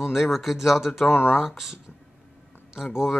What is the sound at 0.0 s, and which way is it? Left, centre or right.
Speech, centre.